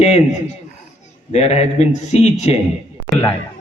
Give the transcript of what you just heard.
Change, there has been sea change. लाया।